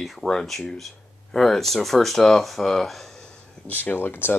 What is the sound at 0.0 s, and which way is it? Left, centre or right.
Speech, centre.